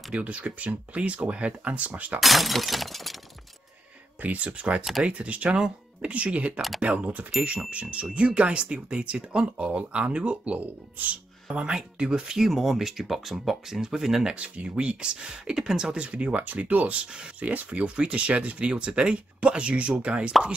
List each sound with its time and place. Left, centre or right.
0.1 s speech: right
2.1 s shatter: centre
4.2 s speech: right
11.5 s speech: centre
14.3 s speech: right
16.0 s speech: right